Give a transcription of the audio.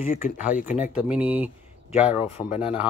How you connect the mini gyro from Bananahops.